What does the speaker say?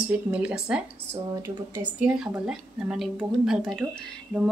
With milk আছে। চ' এইটো বহুত টেষ্টি হয় খাবলৈ, আমাৰ বহুত ভাল পায় এইটো।